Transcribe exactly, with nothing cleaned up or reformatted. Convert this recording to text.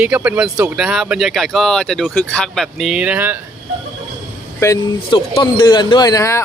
นี่ก็เป็นวันศุกร์นะฮะบรรยากาศก็จะดูคึกคักแบบนี้นะฮะ เป็นศุกร์ต้นเดือนด้วยนะฮะ